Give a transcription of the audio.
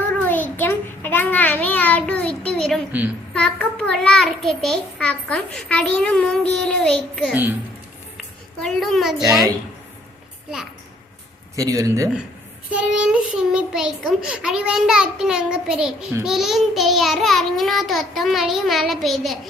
உயிக்கும் அடங்காமை ஆடு விட்டு விடும். காக்க பொருள அரக்கத்தை ஆக்கம் அடினு மூங்கிலு வைக்கு. ஒல்லும் மகியான். சரி. செறிவருந்து. செருவேந்து சிம்மி பைக்கும் அறிவேந்த அத்தினங்கு பெறேன். நிலையின் தெரியாறு அறிஞனா தோத்தம் மழையும் மழை பெய்து.